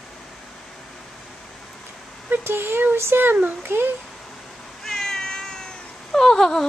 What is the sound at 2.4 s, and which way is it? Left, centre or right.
Speech, right.